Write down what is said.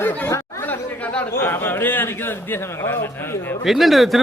என்னென்று?